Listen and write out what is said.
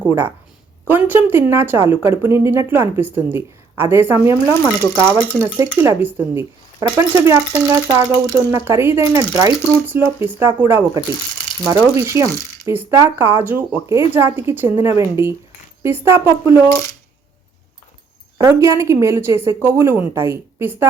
కూడా. కొంచెం తిన్నా చాలు, కడుపు నిండినట్లు అనిపిస్తుంది. అదే సమయంలో మనకు కావలసిన శక్తి లభిస్తుంది. ప్రపంచవ్యాప్తంగా సాగవుతున్న ఖరీదైన డ్రై ఫ్రూట్స్లో పిస్తా కూడా ఒకటి. మరో విషయం, పిస్తా, కాజు ఒకే జాతికి చెందినవండి. పిస్తా పప్పులో ఆరోగ్యానికి మేలు చేసే కొవ్వులు ఉంటాయి. పిస్తా.